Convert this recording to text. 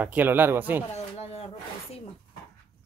Aquí a lo largo, así. Para doblar la ropa encima.